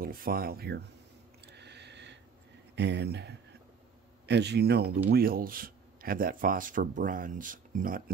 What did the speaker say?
Little file here. And as you know, the wheels have that phosphor bronze nut.